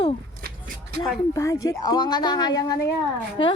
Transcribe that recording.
Wala akong budget dito. Awa nga na, hayang nga na yan.